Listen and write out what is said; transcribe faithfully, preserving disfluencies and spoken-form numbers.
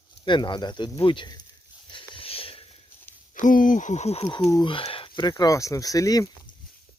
Не треба тут будь. Ху-ху-ху-ху-ху. Прекрасно в селі.